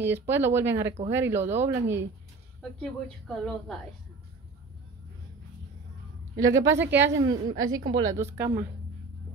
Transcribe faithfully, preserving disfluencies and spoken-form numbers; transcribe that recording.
Y después lo vuelven a recoger y lo doblan y... Aquí mucho calor, la Y lo que pasa es que hacen así como las dos camas.